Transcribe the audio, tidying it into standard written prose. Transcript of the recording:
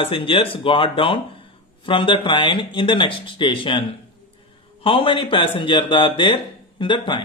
Passengers got down from the train in the next station. How many passengers are there in the train?